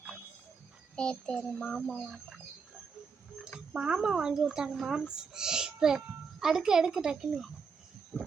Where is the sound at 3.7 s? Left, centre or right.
Centre.